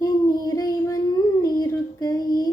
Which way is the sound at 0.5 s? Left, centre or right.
Centre.